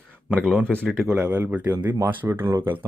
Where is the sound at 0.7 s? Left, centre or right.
Centre.